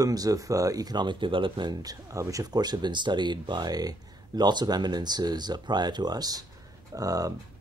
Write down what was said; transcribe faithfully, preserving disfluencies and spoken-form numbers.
Terms of uh, economic development, uh, which of course have been studied by lots of eminences uh, prior to us. Um,